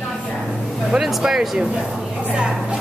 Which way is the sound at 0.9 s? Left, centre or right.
Centre.